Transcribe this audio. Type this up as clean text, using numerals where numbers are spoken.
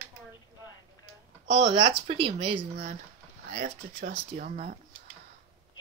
Cores combined, okay? Oh, that's pretty amazing then. I have to trust you on that.